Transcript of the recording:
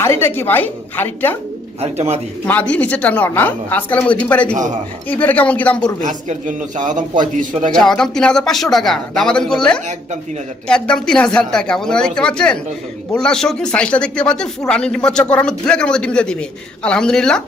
হাড়িটা কি ভাই? হাড়িটা? আরেকটা মাদি। মাদি, নিচেরটা নর না? নর। আজকালের মধ্যে ডিম পাড়িয়ে দিব। হ্যাঁ। এই বিয়েটা কেমন কি দাম পড়বে? আজকের জন্য চাওয়া দাম 3500 টাকা। চাওয়া দাম 3500 টাকা, দামাদামি করলে একদম 3000 টাকা। একদম 3000 টাকা। বন্ধুরা দেখতে পাচ্ছেন বোল্ডার শৌখিন সাইজটা দেখতে পাচ্ছেন, ফুল রানিং ডিম বাচ্চা করানো, দু একের মধ্যে ডিম দিয়ে দিবে আলহামদুলিল্লাহ।